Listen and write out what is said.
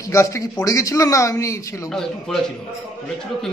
গাছটা কি পড়ে গেছিল না এমনি ছিল? না, একটু পড়েছিল।